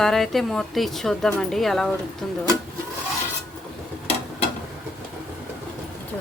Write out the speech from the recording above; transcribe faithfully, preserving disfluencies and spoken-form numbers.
అయితే మూత తీసి చూద్దామండి ఎలా ఉడుకుతుందో.